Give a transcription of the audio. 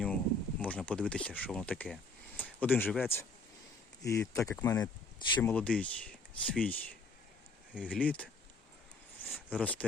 Можна подивитися, що воно таке. Один живець. І так як в мене ще молодий свій глід росте.